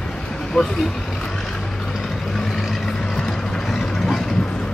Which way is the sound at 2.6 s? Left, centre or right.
Centre.